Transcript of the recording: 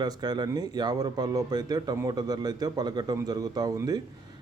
Class కాయలన్నీ 50 రూపాయల లోపు అయితే టమోటా ధరలు అయితే పలకటం జరుగుతూ ఉంది.